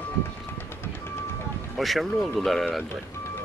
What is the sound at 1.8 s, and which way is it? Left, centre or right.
Speech, centre.